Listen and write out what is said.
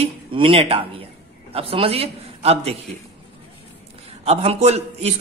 Minute आ गया। अब समझिए, अब देखिए, अब हमको इस।